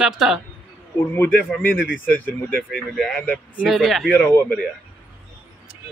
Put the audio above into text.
ثابتة. والمدافع مين اللي يسجل؟ المدافعين اللي عندنا بصفة كبيرة هو مرياح.